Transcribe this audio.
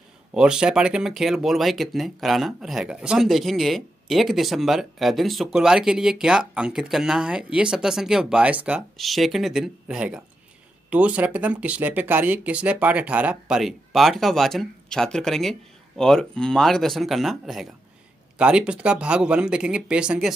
और सह पाठ्यक्रम में खेल बोल भाई कितने कराना रहेगा। इसमें हम देखेंगे 1 दिसंबर दिन शुक्रवार के लिए क्या अंकित करना है। ये सप्ताह संख्या 22 का सेकंड दिन रहेगा। तो सर्वप्रथम किसलय पे कार्य, किसलय पाठ 18 परे पाठ का वाचन छात्र करेंगे और मार्गदर्शन करना रहेगा। कार्य पुस्तक का भाग 1 में देखेंगे पेज संख्या।